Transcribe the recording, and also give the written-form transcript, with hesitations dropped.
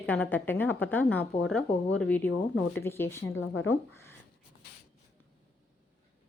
ஐக்கானை தட்டுங்க. அப்போ தான் நான் போடுற ஒவ்வொரு வீடியோவும் நோட்டிஃபிகேஷனில் வரும்.